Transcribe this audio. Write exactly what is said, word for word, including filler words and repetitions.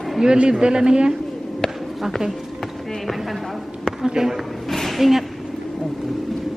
You will leave Delana here? Okay. Sí, me ha encantado. Okay. Ingat. Okay.